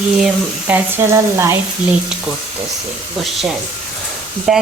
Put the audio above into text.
Bachelor life lead করতেছি, বুঝছেন?